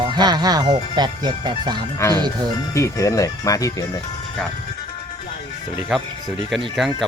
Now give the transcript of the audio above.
5568783ที่เถิน ที่เถินเลยมาที่เถินเลย ครับ สวัสดีครับ สวัสดีกันอีกครั้งกับ